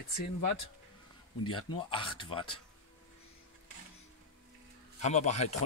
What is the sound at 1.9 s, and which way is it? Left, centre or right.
Speech, centre.